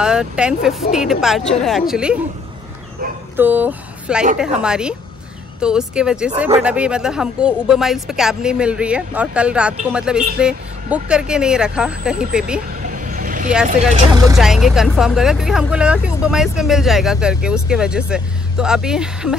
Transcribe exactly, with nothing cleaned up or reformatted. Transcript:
Ten fifty departure है actually, तो flight है हमारी, तो उसके वजह से। बट अभी मतलब हमको ऊबर माइल्स पे कैब नहीं मिल रही है और कल रात को मतलब इसने बुक करके नहीं रखा कहीं पे भी कि ऐसे करके हम लोग जाएंगे कंफर्म करके, क्योंकि हमको लगा कि ऊबर माइल्स पे मिल जाएगा करके, उसके वजह से। तो अभी मैं।